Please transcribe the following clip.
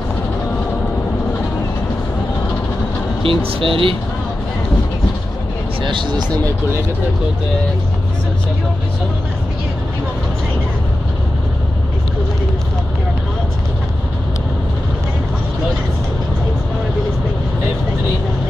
Kings Ferry. Сега ще заснима и колегата, който е съвсем наблизо. Път М3.